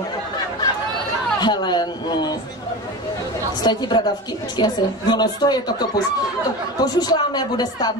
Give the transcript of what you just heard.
Hele, stojí ti bradavky? Počkej, já se, jo, nestojí, tak to pošušláme, bude stát.